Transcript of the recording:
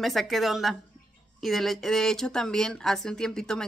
Me saqué de onda. Y de hecho también hace un tiempito me